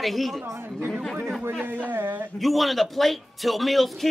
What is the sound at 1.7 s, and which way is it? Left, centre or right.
Speech, right.